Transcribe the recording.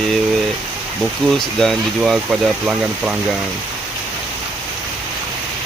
Dibungkus dan dijual kepada pelanggan-pelanggan.